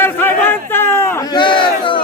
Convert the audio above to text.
साहेबांचा.